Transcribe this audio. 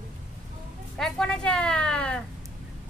काय कोणाच्या?